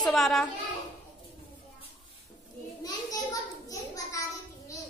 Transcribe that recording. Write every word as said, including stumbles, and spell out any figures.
सौ बारह। मैम देखो, बता देती हूँ।